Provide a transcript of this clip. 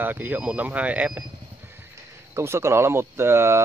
Ký hiệu 152F này. Công suất của nó là một.